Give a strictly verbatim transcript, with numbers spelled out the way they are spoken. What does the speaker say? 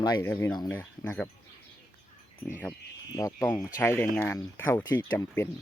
ไรเด้อพี่น้องเด้อนะครับ นี่ครับ เราต้องใช้แรงงานเท่าที่จำเป็น